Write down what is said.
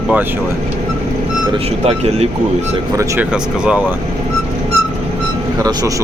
Бачили. Короче, так я лікуюсь, як врачиха сказала. Хорошо, що